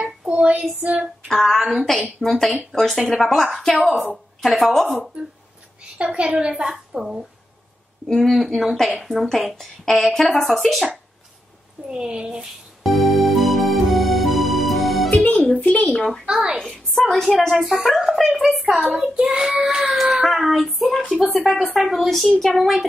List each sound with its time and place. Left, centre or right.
0.0 s child singing: right
0.8 s a woman's voice: right
1.3 s speech: centre
5.9 s a woman's voice: centre
8.1 s speech: centre
11.9 s a woman's voice: centre
12.4 s music: centre
15.0 s music: left
15.9 s speech: centre
16.3 s a woman's voice: centre
16.9 s speech: centre
19.3 s a woman's voice: centre
19.9 s speech: centre